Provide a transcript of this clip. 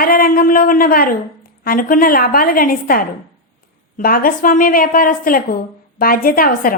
రంగంలో ఉన్నవారు అనుకున్న లాభాలు గణిస్తారు. భాగస్వామ్య వ్యాపారస్తులకు బాధ్యత అవసరం.